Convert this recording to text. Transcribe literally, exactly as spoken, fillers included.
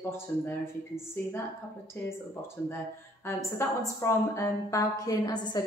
Bottom there, if you can see that, a couple of tiers at the bottom there. Um, so that one's from um, Baukjen. As I said,